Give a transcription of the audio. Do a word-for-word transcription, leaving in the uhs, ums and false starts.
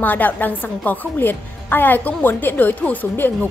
Ma đạo đang giằng co khốc liệt, ai ai cũng muốn tiễn đối thủ xuống địa ngục.